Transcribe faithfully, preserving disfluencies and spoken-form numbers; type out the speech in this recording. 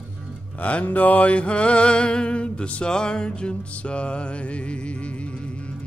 And I heard the sergeant sigh.